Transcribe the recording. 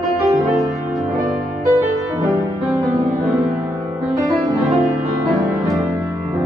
(no speech)